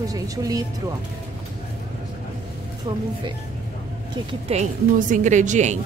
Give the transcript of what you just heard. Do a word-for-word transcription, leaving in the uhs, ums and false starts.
Gente, o litro, ó. Vamos ver o que que tem nos ingredientes.